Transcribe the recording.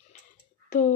তো।